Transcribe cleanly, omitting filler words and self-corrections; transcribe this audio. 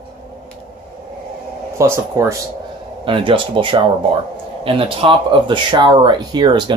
Plus, of course, an adjustable shower bar. And the top of the shower right here is going